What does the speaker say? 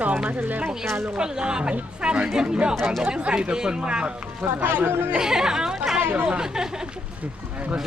สองมาเสร็จแล้ว มาเห็น กล้าลง คนรอมันสั้นเด้อพี่น้องจังสั่น มีแต่คนมา เอาถ่ายรูป